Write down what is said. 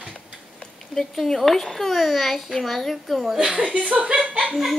別に美味しくもないしまずくもない。それ。